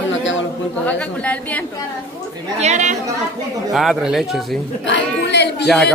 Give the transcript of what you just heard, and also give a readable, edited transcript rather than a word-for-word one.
No tengo los puntos de eso. Calcular el viento. ¿Quieres? Ah, tres leches, sí. Calcula el viento.